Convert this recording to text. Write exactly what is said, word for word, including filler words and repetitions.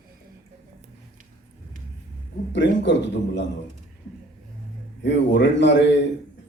खूप प्रेम करतो तो मुलांवर. हे ओरडणारे.